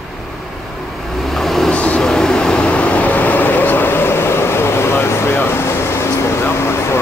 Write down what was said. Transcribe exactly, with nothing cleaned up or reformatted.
That was uh, what was that? Four double oh three oh. It's fallen down by four.